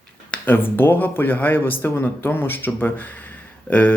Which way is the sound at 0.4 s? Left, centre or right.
Left.